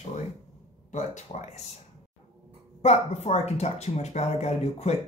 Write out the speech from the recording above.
But twice. But before I can talk too much about it, I gotta do a quick